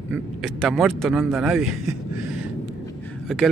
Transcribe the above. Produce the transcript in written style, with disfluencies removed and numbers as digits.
Está muerto, no anda nadie. Aquí a